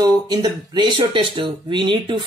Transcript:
So in the ratio test, we need to